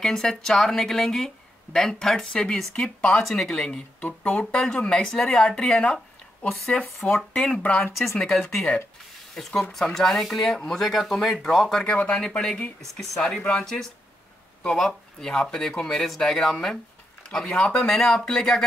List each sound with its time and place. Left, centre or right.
0.0 s speech: centre
3.0 s speech: left
3.3 s speech: centre
7.2 s speech: centre
7.8 s speech: centre
9.6 s speech: centre
11.8 s speech: centre
13.4 s speech: left
14.6 s speech: centre
17.5 s speech: centre